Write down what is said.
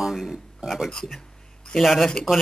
Con la policía. Sí, la verdad es que con